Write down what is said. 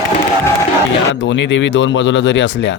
या दोन्ही देवी दोन बाजूला जरी असल्या.